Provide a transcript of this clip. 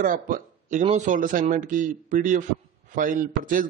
अगर आप IGNOU solved assignment की PDF file purchase.